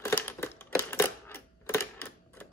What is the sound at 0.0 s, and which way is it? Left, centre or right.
Typewriter, centre.